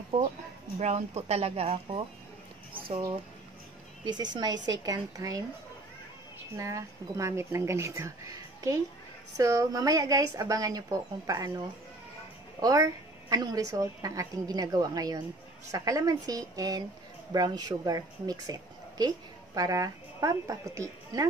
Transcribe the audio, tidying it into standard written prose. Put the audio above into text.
Po, brown po talaga ako. So, this is my second time na gumamit ng ganito. Okay? So, mamaya guys, abangan nyo po kung paano or anong result ng ating ginagawa ngayon sa calamansi and brown sugar mix it. Okay? Para pampaputi ng